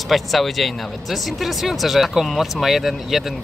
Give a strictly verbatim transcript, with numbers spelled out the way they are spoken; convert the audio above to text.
Spać cały dzień nawet. To jest interesujące, że taką moc ma jeden, jeden.